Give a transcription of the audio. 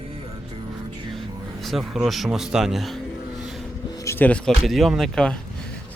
Все в хорошому стані. 4 склопідйомника.